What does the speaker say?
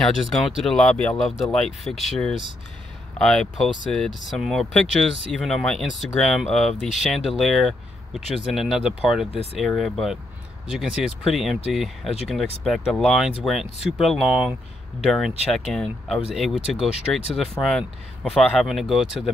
I just going through the lobby. I love the light fixtures. I posted some more pictures even on my Instagram of the chandelier, which was in another part of this area, but as you can see, it's pretty empty. As you can expect, the lines weren't super long during check-in. I was able to go straight to the front without having to go to the